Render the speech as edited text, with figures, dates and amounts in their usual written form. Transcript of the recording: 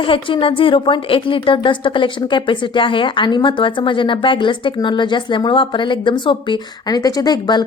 ह्याची ना 0.1 litre dust collection capacity आहे आणि महत्त्वाचं म्हणजे ना बॅगलेस टेक्नॉलॉजी असल्यामुळे वापरायला एकदम सोपी आणि त्याची देखभाल.